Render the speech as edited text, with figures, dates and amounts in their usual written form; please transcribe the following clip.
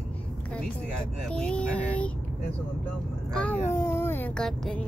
Denise got that weave in her hair. That's what I'm talking about. I want got the.